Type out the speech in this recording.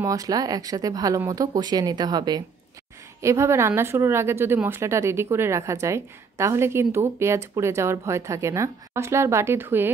মশলা একসাথে ভালো মতো কষিয়ে নিতে হবে। এভাবে রান্না শুরুর আগে যদি মশলাটা রেডি করে রাখা যায় তাহলে কিন্তু পেঁয়াজ পুড়ে যাওয়ার ভয় থাকে না। মশলার বাটি ধুয়ে